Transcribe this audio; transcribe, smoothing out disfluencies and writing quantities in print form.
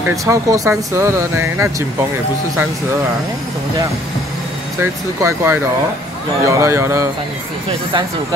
欸，超过32了呢，那紧绷也不是32啊。欸，怎么这样？这一只怪怪的哦。有了有了。 34，所以是35。